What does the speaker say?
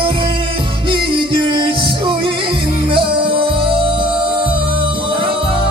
잊을 수 있나.